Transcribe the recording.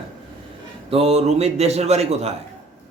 তো রুমির দেশের বাড়ি কোথায়?